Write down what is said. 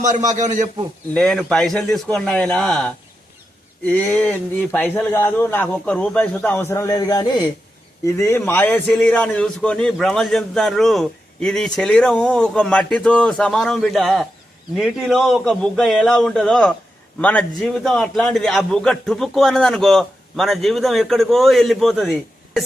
మరి మాకేమైనా చెప్పు. నేను పైసలు తీసుకున్నాయనా, ఈ పైసలు కాదు, నాకు ఒక్క రూపాయి సుత అవసరం లేదు. కానీ ఇది మాయ శరీరాన్ని చూసుకొని భ్రమలు చెందుతారు. ఇది శరీరము ఒక మట్టితో సమానం బిడ్డ. నీటిలో ఒక బుగ్గ ఎలా ఉంటుందో మన జీవితం అట్లాంటిది. ఆ బుగ్గ టుపుక్కు అన్నదనుకో మన జీవితం ఎక్కడికో వెళ్ళిపోతుంది.